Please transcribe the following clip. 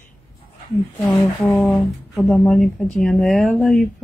Então eu vou dar uma limpadinha nela e